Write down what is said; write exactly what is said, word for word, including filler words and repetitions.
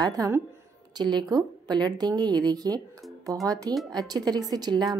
बाद हम चिल्ले को पलट देंगे। ये देखिए बहुत ही अच्छे तरीके से चिल्ला।